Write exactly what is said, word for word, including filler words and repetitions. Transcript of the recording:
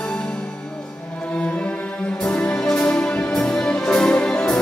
(no speech)